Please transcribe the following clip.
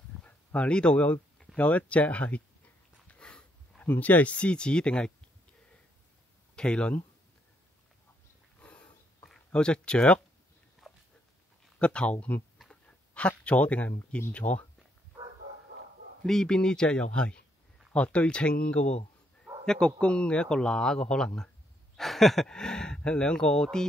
啊，呢度有一隻係唔知係獅子定係麒麟，有隻雀個頭黑咗定係唔見咗？呢邊呢隻又係，哦，對稱嘅喎，一個公嘅一個乸嘅可能啊，兩個啲。